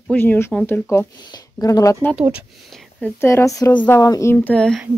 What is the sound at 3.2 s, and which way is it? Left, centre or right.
Speech, left.